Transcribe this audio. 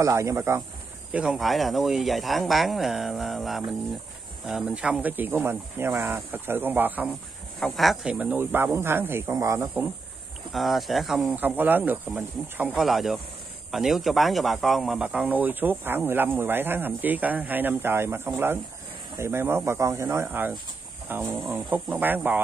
Lời nha bà con, chứ không phải là nuôi vài tháng bán là mình xong cái chuyện của mình. Nhưng mà thật sự con bò không phát thì mình nuôi 3-4 tháng thì con bò nó cũng sẽ không có lớn được, mình cũng không có lời được. Mà nếu cho bán cho bà con mà bà con nuôi suốt khoảng 15 17 tháng, thậm chí cả 2 năm trời mà không lớn, thì mai mốt bà con sẽ nói Phúc nó bán bò.